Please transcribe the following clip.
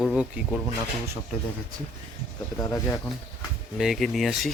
করবো, কী করবো না করবো সবটাই দেখাচ্ছি। তবে তার আগে এখন মেয়েকে নিয়ে আসি।